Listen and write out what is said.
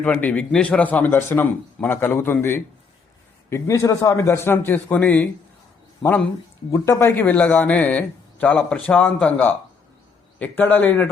విఘ్నేశ్వర స్వామి దర్శనం మనకు కలుగుతుంది. విఘ్నేశ్వర స్వామి దర్శనం చేసుకొని మనం గుట్టపైకి వెళ్ళగానే చాలా ప్రశాంతంగా ఎక్కడా లేనటువంటి.